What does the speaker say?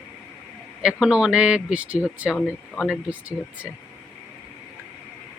এখনও অনেক বৃষ্টি হচ্ছে, অনেক অনেক বৃষ্টি হচ্ছে।